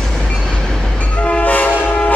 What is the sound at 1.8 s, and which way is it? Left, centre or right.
Train horn, left.